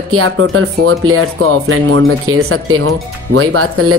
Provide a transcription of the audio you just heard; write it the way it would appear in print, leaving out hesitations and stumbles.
कि आप total 4 players को ऑफलाइन मोड में खेल सकते हो। वही बात कर लेते।